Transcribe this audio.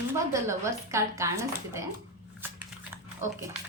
ತುಂಬ the lovers card ಕಾಣಿಸ್ತಿದೆ. Okay.